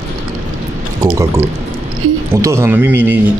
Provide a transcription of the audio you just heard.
合格。お父さんの耳に。